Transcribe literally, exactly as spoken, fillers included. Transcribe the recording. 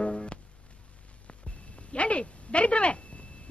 ஏண்டி தரித்திரமே.